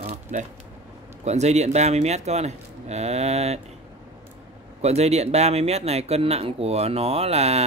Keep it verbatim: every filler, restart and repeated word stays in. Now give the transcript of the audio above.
Đó, đây. Cuộn dây điện ba mươi mét các bác này. Đấy. Cuộn dây điện ba mươi mét này cân nặng của nó là.